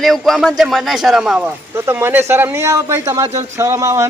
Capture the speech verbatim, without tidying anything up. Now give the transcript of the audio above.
એવું કોમ જ તે મને શરમ આવે. તો તો મને શરમ નહીં આવે ભાઈ, તમારે જો શરમ આવે.